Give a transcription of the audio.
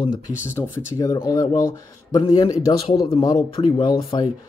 And the pieces don't fit together all that well. But in the end, it does hold up the model pretty well. If I